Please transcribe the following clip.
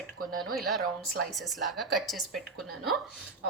పెట్టుకున్నాను. ఇలా round slices లాగా కట్ చేసి పెట్టుకున్నాను.